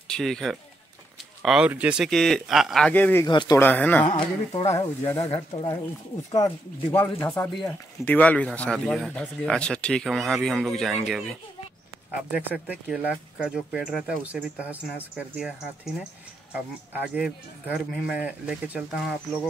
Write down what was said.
ठीक है। और जैसे कि आगे भी घर तोड़ा है ना? हाँ, आगे भी तोड़ा है, ज़्यादा घर तोड़ा है, उसका दीवार भी धंसा दिया है। दीवार भी धंसा दिया है। अच्छा ठीक है, वहाँ भी हम लोग जाएंगे अभी। आप देख सकते हैं केला का जो पेड़ रहता है उसे भी तहस नहस कर दिया है हाथी ने। अब आगे घर भी मैं लेके चलता हूँ आप लोगों।